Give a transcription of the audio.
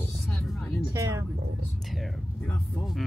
Terrible. Terrible.